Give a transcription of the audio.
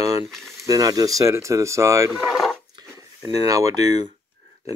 Done. Then I just set it to the side, and then I would do the